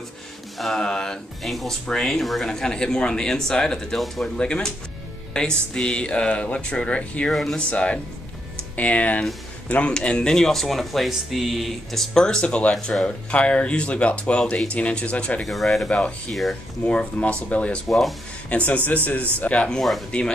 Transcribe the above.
Ankle sprain, and we're going to kind of hit more on the inside of the deltoid ligament. Place the electrode right here on the side, and then you also want to place the dispersive electrode higher, usually about 12 to 18 inches. I try to go right about here, more of the muscle belly as well. And since this has got more of edema